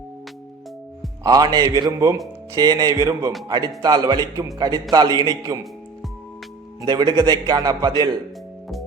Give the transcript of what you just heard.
ஆணை விரும்பும் சேனை விரும்பும், அடித்தால் வலிக்கும் கடித்தால் இனிக்கும். இந்த விடுகதைக்கான பதில்.